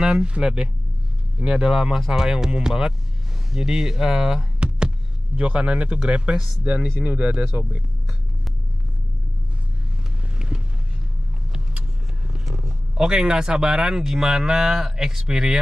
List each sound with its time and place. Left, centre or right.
0.0 s speech: right
4.6 s a sound: right
6.6 s speech: right
10.3 s vehicle: right
12.9 s speech: centre